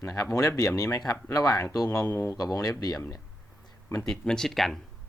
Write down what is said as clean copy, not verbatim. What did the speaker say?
นะครับ วงเล็บเหลี่ยมนี้ไหมครับ ระหว่างตัวงองูกับวงเล็บเหลี่ยมเนี่ย มันชิดกัน